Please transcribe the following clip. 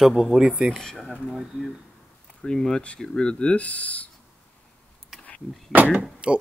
Trouble. What do you think? I have no idea. Pretty much get rid of this. And here. Oh.